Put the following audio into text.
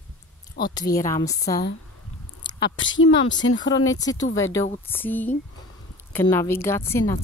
Otvírám se a přijímám synchronicitu vedoucí k navigaci na